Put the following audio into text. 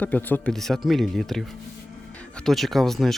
Та 550 мл. Хто чекав знижку?